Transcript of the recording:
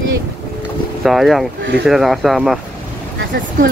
Sayang, hindi sila nakasama. Nasa school.